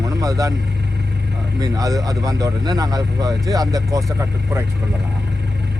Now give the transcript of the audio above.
அதுதான் மீன் அது வந்த உடனே நாங்கள் அதை வச்சு அந்த கோஸ்ட்டை குறைச்சி கொள்ளலாம்.